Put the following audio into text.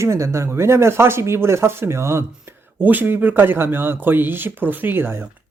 된다는 거예요. 왜냐하면 42불에 샀으면 52불까지 가면 거의 20% 수익이 나요.